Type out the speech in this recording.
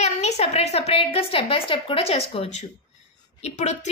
అన్నీ సపరేట్ సపరేట్గా step by step కూడా చేసుకోవచ్చు. ఇప్పుడు.